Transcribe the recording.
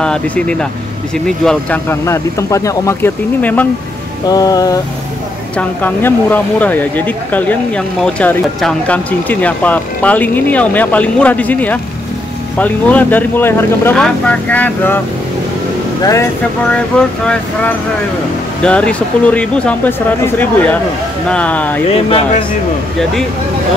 Di sini nah, di sini jual cangkang. Nah, di tempatnya Om Akiat ini memang cangkangnya murah-murah ya. Jadi kalian yang mau cari cangkang cincin ya, paling ini ya Om ya, paling murah di sini ya. Paling murah dari mulai harga berapa? Apakah dong? Dari 10.000 sampai 100.000. Dari 10.000 sampai 100.000 ya. Nah, itu guys. Jadi